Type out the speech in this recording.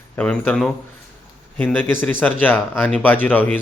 त्यामुळे मित्रांनो, हिंदकेसरी सर्जा आणि बाजीराव ही.